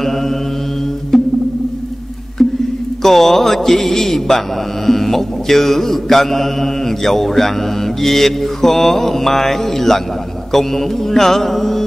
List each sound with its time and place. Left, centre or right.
1.1 s music: centre
3.0 s mantra: centre